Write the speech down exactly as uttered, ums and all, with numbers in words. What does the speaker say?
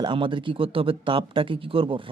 আমাদের কি করতে হবে? তাপটাকে কি করব?